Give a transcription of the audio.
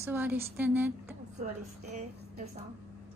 座りしてねって。お座りして、りょうさん。